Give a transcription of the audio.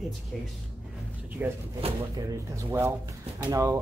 its case so that you guys can take a look at it as well. I know.